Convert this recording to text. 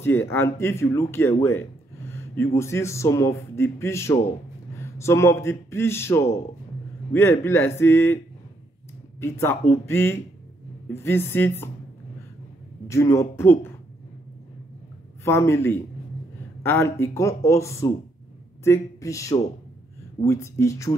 Here, and if you look here well, you go see some of the picture, some of the picture where e be like say Peter Obi visit Junior Pope family, and e come also take picture with his children.